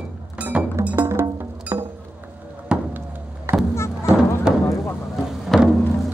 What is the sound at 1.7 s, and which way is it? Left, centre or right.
Music, right.